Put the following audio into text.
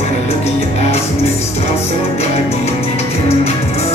When I look in your eyes, you make the stars so bright, me and you can.